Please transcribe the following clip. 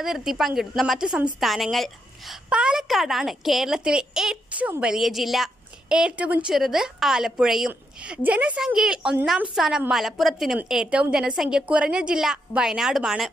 അതിർത്തി പങ്കിടുന്ന മറ്റു സംസ്ഥാനങ്ങൾ. പാലക്കാടാണ് കേരളത്തിലെ ഏറ്റവും വലിയ ജില്ല. ഏറ്റവും ചെറുത് ആലപ്പുഴയും. ജനസംഖ്യയിൽ ഒന്നാം സ്ഥാനം മലപ്പുറത്തിനും ഏറ്റവും ജനസംഖ്യ കുറഞ്ഞ ജില്ല വയനാടുമാണ്.